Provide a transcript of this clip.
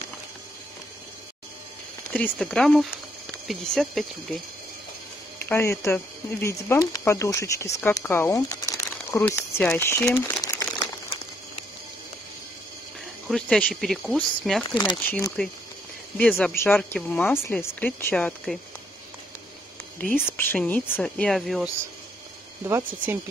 300 граммов, 55 рублей. А это Витьба, подушечки с какао, хрустящие. Хрустящий перекус с мягкой начинкой, без обжарки в масле, с клетчаткой. Рис, пшеница и овес. 27.